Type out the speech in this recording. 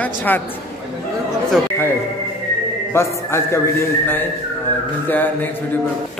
छत। तो बस आज का वीडियो इतना ही, और मिलते हैं नेक्स्ट वीडियो पर।